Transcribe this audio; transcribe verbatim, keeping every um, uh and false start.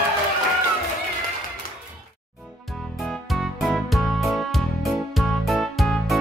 (no speech)